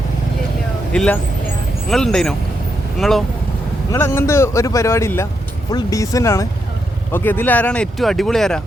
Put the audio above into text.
ഇല്ല. നിങ്ങളുണ്ടേനോ? നിങ്ങളോ? നിങ്ങൾ അങ്ങനത്തെ ഒരു പരിപാടി ഇല്ല, ഫുൾ ഡീസന്റ് ആണ്. ഓക്കെ, ഇതിലാരാണ് ഏറ്റവും അടിപൊളി? ആരാ?